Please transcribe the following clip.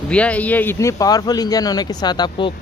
भैया ये इतनी पावरफुल इंजन होने के साथ आपको